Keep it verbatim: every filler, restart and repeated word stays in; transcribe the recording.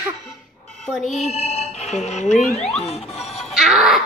Funny. Creepy. Ah!